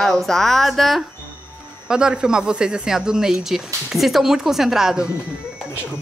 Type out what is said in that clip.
Usada. Eu adoro filmar vocês assim, a do Neide, porque vocês estão muito concentrados.